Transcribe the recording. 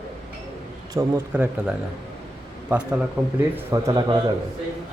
চমৎকার একটা জায়গা। পাঁচতলা কমপ্লিট, ছয়তলা করা যাবে।